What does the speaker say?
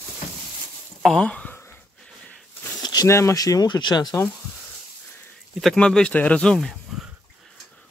O! Wcinałem się i uszy trzęsą. I tak ma być, to ja rozumiem.